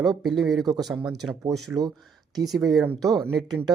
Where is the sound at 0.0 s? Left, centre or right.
Centre.